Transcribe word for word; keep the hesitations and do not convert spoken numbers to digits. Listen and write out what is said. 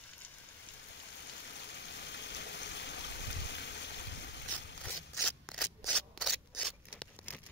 (no speech)